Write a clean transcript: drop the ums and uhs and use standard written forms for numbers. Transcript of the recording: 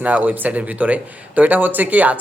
না ওয়েবসাইটের ভিতরে। তো এটা হচ্ছে কি।